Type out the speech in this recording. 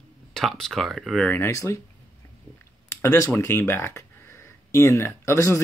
Topps card very nicely. This one came back in... this is